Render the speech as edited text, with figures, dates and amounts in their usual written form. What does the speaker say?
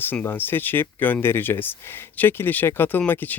Seçip göndereceğiz. Çekilişe katılmak için